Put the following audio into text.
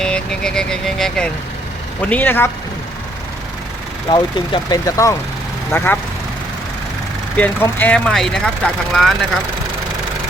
งแงงแงงแงงแงงแงงวันนี้นะครับ เราจึงจำเป็นจะต้องนะครับ เปลี่ยนคอมแอร์ใหม่นะครับ จากทางร้านนะครับ